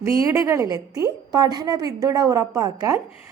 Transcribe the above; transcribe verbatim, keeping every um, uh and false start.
വീടുകളിലെത്തി പഠന പിന്തുണ ഉറപ്പാക്കാൻ.